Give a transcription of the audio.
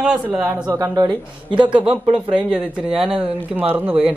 Class ഉള്ളതാണ്. So കണ്ടോളി, ഇതൊക്കെ ഇപ്പം ഇപ്പോഴും ഫ്രെയിം ചെയ്ത് വെച്ചിട്ട് ഞാൻ എനിക്ക് മറന്നുപോയി.